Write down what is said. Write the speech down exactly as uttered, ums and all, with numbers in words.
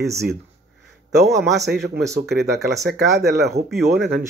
Resíduo. Então a massa aí já começou a querer dar aquela secada, ela rupiou, né? A gente